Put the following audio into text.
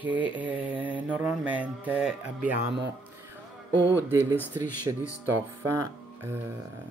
Che normalmente abbiamo o delle strisce di stoffa.